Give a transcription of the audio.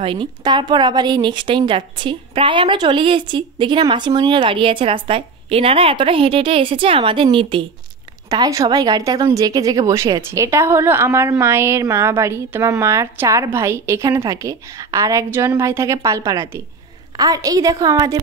হয়নি। তারপর আবার এই নেক্সট টাইম যাচ্ছি। প্রায় আমরা চলেই এসেছি, দেখি না মাসিমণিরা দাঁড়িয়ে আছে রাস্তায়। এনারা এতটা হেঁটে হেঁটে এসেছে আমাদের নিতে, তাই সবাই গাড়িতে একদম জেকে জেকে বসে আছে। এটা হলো আমার মায়ের মা বাড়ি। তোমার মার চার ভাই এখানে থাকে, আর একজন ভাই থাকে পালপাড়াতে। আর এই দেখো আমাদের।